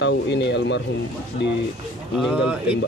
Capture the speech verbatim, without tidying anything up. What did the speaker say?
Tahu ini almarhum di meninggal Uh, ditembak.